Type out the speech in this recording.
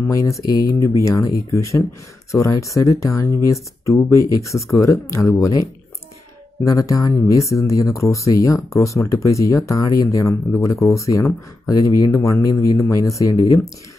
Minus a into b ആണ് equation. So right side tan inverse 2 by x square. അതുപോലെ എന്താണ് tan inverse, ഇതെന്ത് ചെയ്യണം? Cross ചെയ്യുക, ക്രോസ് മൾട്ടിപ്ലൈ ചെയ്യുക. താഴെ എന്ത് ചെയ്യണം? ഇതുപോലെ ക്രോസ് ചെയ്യണം. അത് കഴിഞ്ഞ് വീണ്ടും വണ്ണിൽ നിന്ന് വീണ്ടും മൈനസ് ചെയ്യേണ്ടി വരും.